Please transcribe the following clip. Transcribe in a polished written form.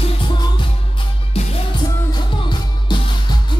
Your turn, come on.